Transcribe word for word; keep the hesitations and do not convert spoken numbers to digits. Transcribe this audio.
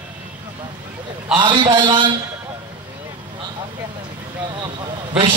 आवी पहलवान।